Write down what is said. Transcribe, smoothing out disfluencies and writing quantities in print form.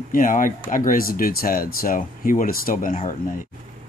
You know, I grazed the dude's head, so he would have still been hurting it.